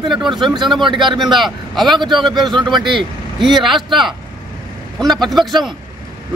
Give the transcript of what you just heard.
సోమిరెడ్డి చంద్రమోహన్ రెడ్డి గారి మీద అవాకుచవాకులు పేరుస్తున్నటువంటి ఈ రాష్ట్ర ఉన్న ప్రతిపక్షం.